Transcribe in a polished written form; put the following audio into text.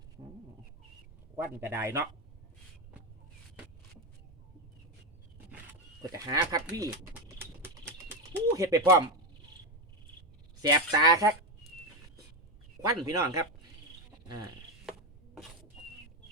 ควันก็ได้เนาะ ก็จะหาพัดวี่ อู้เห็ดไปพร้อม แสบตาครับ ควันพี่น้องครับ